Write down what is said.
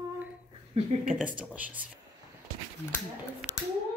Look at this delicious food. That is cool.